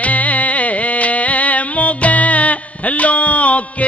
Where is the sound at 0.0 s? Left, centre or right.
Left.